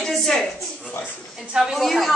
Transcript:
Dessert. And Tubby will help.